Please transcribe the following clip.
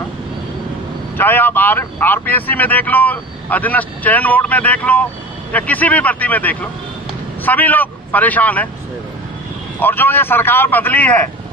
चाहे आप RPSC में देख लो, अधीनस्थ चयन बोर्ड में देख लो, या किसी भी भर्ती में देख लो, सभी लोग परेशान हैं। और जो ये सरकार बदली है,